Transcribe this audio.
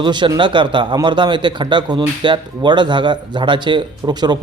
प्रदूषण न करता अमरधाम येथे खड्डा खोदून त्यात वड झाडाचे वृक्षारोपण.